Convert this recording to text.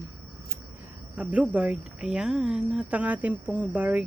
Bluebird. Ayan. At ang ating pong.